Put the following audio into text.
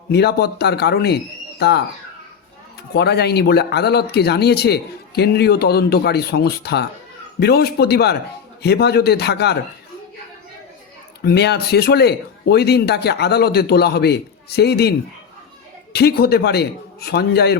নিরাপত্তার কারণে তা করা যায়নি বলে আদালতকে জানিয়েছে কেন্দ্রীয় তদন্তকারী সংস্থা। বৃহস্পতিবার হেফাজতে থাকার মেয়াদ শেষ হলে ওই দিন তাকে আদালতে তোলা হবে। সেই দিন ঠিক হতে পারে সঞ্জয়ের।